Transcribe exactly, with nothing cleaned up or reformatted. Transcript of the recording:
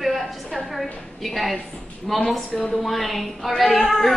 Just come hurry. You guys, Momo spilled the wine already.